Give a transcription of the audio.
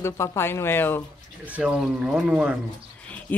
Do Papai Noel? Esse é o nono ano. E